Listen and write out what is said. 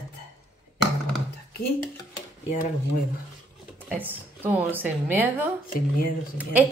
Ya lo pongo esto aquí y ahora lo muevo. Eso, tú sin miedo. Sin miedo, sin miedo.